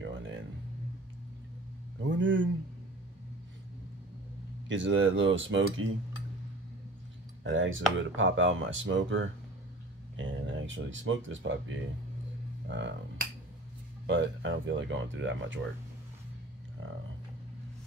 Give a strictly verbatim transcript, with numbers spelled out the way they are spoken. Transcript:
Going in. Going in. Gives it that little smoky. I actually would pop out my smoker and actually smoke this puppy. Um, but I don't feel like going through that much work. Uh,